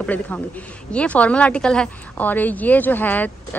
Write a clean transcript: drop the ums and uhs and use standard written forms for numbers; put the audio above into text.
कपड़े दिखाऊंगी। ये फॉर्मल आर्टिकल है और ये जो है।